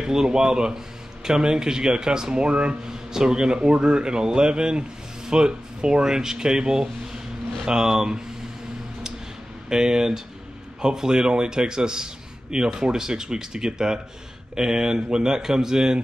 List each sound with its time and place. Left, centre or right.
0.0 s a man's voice: centre
2.9 s a man's voice: centre
9.7 s a man's voice: centre